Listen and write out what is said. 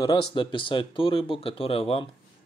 Раз дописать ту рыбу, которая вам